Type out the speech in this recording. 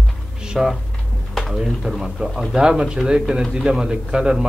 ښه، او enter ما کړ. او دا مې چې دی که نه، دې له ما لږ color ما.